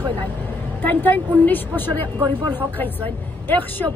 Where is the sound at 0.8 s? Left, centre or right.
Left.